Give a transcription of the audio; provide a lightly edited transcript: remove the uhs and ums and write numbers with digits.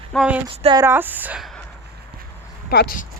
No więc teraz patrz.